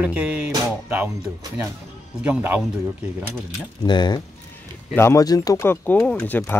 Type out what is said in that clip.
WK 뭐 라운드, 그냥 우경 라운드 이렇게 얘기를 하거든요. 네. 나머지는 똑같고 이제.